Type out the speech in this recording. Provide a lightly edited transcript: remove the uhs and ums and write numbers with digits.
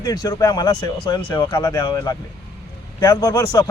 150 रुपये आम्हाला स्वयंसेवकाला द्यावे लागले. त्याचबरोबर सफाई.